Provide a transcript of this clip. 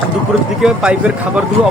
দুপুরের দিকে পাইপের খাবারগুলো।